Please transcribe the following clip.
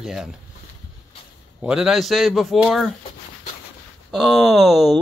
Again. What did I say before? Oh,